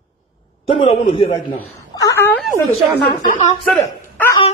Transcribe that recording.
Tell me what I want to hear right now. Ah, ah, Chioma. Stay there, stay there, stay there.